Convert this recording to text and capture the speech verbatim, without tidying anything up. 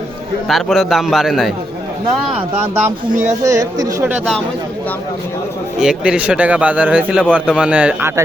তারপরেও দাম বাড়ে নাই? না, দাম- দাম কমে গেছে, একত্রিশশো টাকা দাম হয়েছে, দাম কমে গেছে। একত্রিশশো টাকা বাজার হয়েছিল, বর্তমানে আঠাশ।